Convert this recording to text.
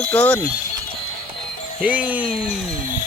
เกิน เฮ้ย